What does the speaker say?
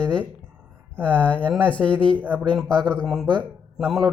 என்ன செய்தி அப்படின்னு பார்க்குறதுக்கு முன்பு நம்மளுடைய.